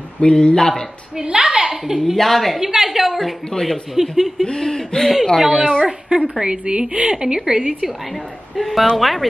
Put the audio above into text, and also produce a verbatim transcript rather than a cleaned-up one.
We love it. We love it. We love it. You guys know we're Don't, don't wake up smoke. All right, Y'all know we're crazy. And you're crazy too, I know it. Well, why are we